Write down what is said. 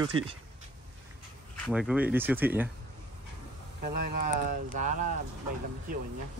Siêu thị. Mời quý vị đi siêu thị nhé. Cái này là giá là 75 triệu nhé.